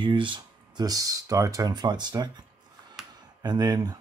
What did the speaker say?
Use this Diatone flight stack, and then